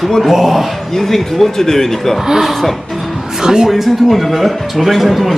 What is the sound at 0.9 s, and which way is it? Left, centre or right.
A man's voice, centre.